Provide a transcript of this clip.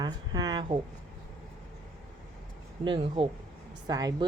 56 16 สายเบิ้ล